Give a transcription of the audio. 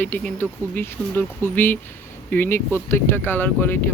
এটি কিন্তু খুবই সুন্দর, খুবই ইউনিক, প্রত্যেকটা কালার কোয়ালিটি।